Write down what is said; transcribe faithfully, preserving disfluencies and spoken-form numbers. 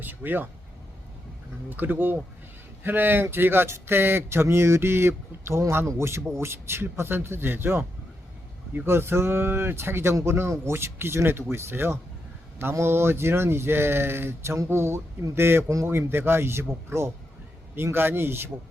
것이고요. 음, 그리고 현행 저희가 주택 점유율이 보통 한 오십오, 오십칠 퍼센트 되죠. 이것을 차기 정부는 오십 기준에 두고 있어요. 나머지는 이제 정부 임대, 공공임대가 이십오 퍼센트, 민간이 이십오